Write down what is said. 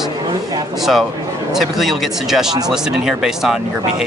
So typically you'll get suggestions listed in here based on your behavior.